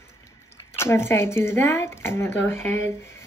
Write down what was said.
Once I do that, I'm gonna go ahead